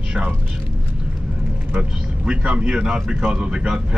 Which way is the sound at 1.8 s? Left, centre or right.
Right.